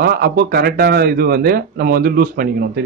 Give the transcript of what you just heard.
அப்போது கரெக்டான இது வந்து நம்ம வந்து லூஸ் பண்ணிக்கணும்.